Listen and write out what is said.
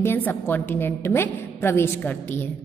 Indian सब continent में प्रवेश करती है।